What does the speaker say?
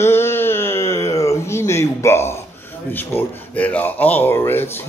הנה הוא בא לשפוט את הארץ.